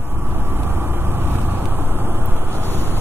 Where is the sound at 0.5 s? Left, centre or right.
Right.